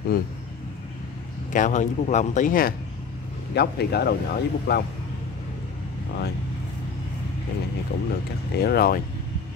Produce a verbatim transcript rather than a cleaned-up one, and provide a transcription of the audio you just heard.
Ừ. Cao hơn với bút lông tí ha. Gốc thì cỡ đầu nhỏ với bút lông. Rồi. Cái này thì cũng được cắt tỉa rồi.